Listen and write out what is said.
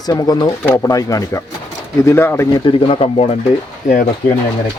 നമുക്കൊന്ന് ഓപ്പണായി കാണിക്കാം. ഇതിൽ അടങ്ങിയിട്ടിരിക്കുന്ന കമ്പോണൻറ്റ് ഏതൊക്കെയാണ്, എങ്ങനെയൊക്കെയാണ്.